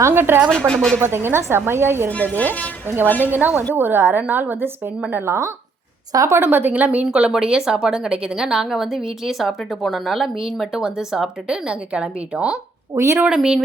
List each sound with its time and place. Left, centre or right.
0.0 s speech: right
0.7 s a woman's voice: centre
0.9 s a woman's voice: right
2.0 s speech: left
3.2 s a woman's voice: right
5.1 s a woman's voice: right
7.1 s a woman's voice: centre
13.0 s speech: right
13.2 s a woman's voice: centre